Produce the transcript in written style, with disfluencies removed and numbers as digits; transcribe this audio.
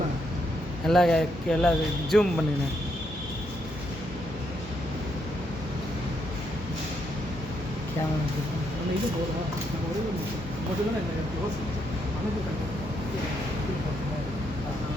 நல்லா எல்லாம் zoom பண்ணுங்கண்ணே. Camera. அந்த இது போதும். நம்ம ஒரே ஒரு நிமிஷம் மட்டும் தான் யோசிச்சேன். மனசு.